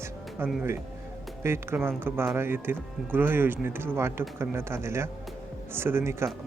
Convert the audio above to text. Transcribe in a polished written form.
अन्वये पेठ क्रमांक 12 येथील गृहयोजनेतील वाटप करण्यात आलेल्या सदनिका.